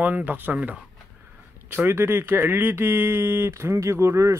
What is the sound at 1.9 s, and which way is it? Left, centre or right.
Speech, right.